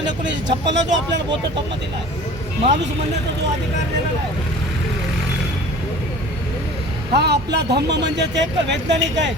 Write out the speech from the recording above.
1956ला जो आपल्याला बौद्ध धम्म दिला आहे, माणूस म्हणण्याचा जो अधिकार दिलेला आहे, हा आपला धम्म म्हणजेच एक वैज्ञानिक आहे.